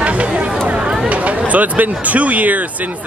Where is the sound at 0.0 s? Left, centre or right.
Right.